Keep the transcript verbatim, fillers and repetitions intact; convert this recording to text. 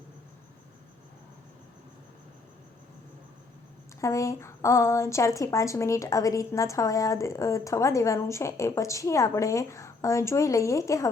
હવે ચારથી પાંચ મિનિટ આવી રીતના થયા થવા દેવાનું છે. એ પછી આપણે જોઈ લઈએ કે.